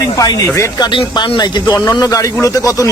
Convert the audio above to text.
পাইনি। Rate cutting পান নাই, কিন্তু অন্যান্য গাড়িগুলোতে কত?